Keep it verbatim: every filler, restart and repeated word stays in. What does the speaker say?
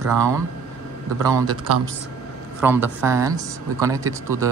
Brown, the brown that comes from the fans. We connect it to the